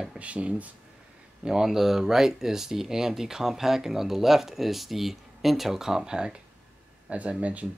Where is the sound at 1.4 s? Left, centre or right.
Centre.